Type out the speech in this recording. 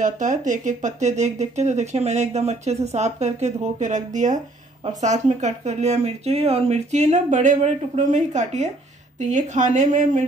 जाता है। तो एक एक पत्ते देख देख के, तो देखिए मैंने एकदम अच्छे से साफ करके धो के रख दिया और साथ में कट कर लिया मिर्ची। और मिर्ची ना बड़े बड़े टुकड़ों में ही काटिए, तो ये खाने में।